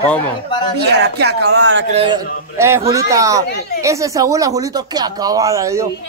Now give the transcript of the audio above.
¿Cómo? Mira, qué acabada que le Julita, ese Saúl a Julito, qué acabada le dio.